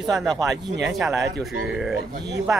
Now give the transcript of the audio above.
算的话，一年下来就是1万。